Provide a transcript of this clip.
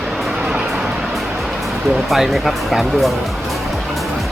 ดวงไฟไหมครับสามดวง